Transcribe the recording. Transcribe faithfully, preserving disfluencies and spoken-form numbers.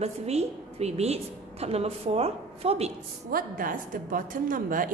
Three, three beads. Top number four, four beads. What does the bottom number